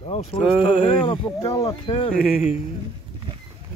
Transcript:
Ela, pokťala khere.